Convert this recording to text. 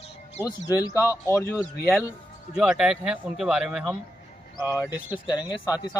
उस ड्रिल का और जो रियल जो अटैक है उनके बारे में हम डिस्कस करेंगे। साथ ही साथ।